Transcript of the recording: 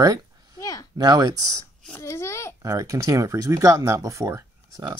Right? Yeah. Now it's... What is it? All right, Containment Priest. We've gotten that before. So.